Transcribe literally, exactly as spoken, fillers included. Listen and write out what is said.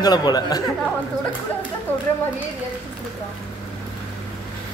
போல. அவன் தொடக்கூடாது, தொடுற மாதிரியே ரியாக்ஷன் கொடுக்குறான்.